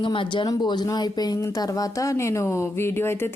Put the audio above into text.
ఇంకా మధ్యాహ్నం భోజనం అయిపోయిన తర్వాత నేను వీడియో అయితే